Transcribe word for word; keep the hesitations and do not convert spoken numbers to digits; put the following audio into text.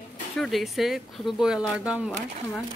Şurada ise kuru boyalardan var. Hemen.